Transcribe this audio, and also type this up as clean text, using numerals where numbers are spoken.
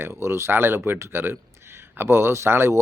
ஒரு சாலையில் போயிட்டுருக்காரு. அப்போது சாலை.